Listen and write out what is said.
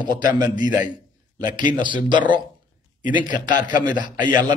Noqotaan baan diidayay, laakiin nasiib darro idinka qaar ka mid ah ayaa la.